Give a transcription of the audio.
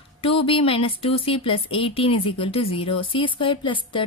2b minus 2c plus 18 is equal to 0. C square plus